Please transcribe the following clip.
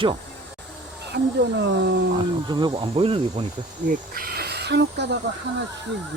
탄저는 아, 좀 여보 안 보이는데 보니까. 예, 간혹 가다가 하나씩.